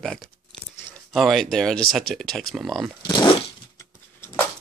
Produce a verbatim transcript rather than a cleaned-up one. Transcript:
Back. Alright, there. I just had to text my mom.